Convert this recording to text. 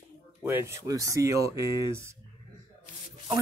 Which Lucille is.